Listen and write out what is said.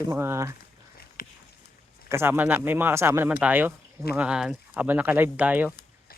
Mga kasama na, may mga kasama naman tayo, yung mga habang naka-live tayo.